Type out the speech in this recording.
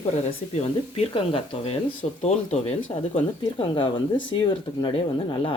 போகிற ரெசிபி வந்து பீர்க்கங்காய் துவையல். ஸோ தோல் துவையல். ஸோ அதுக்கு வந்து பீர்க்கங்காய் வந்து சீவுறதுக்கு முன்னாடியே வந்து நல்லா